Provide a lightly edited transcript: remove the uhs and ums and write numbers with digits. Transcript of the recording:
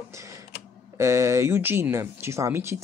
Eugene ci fa amicizia.